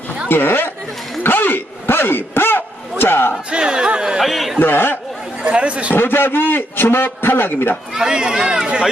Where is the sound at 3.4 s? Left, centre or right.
Centre.